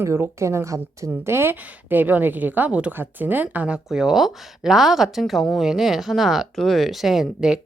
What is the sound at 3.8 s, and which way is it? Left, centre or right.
A woman's voice, centre.